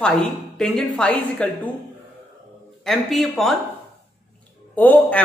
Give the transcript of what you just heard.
Phi, tangent phi is equal to MP upon OM।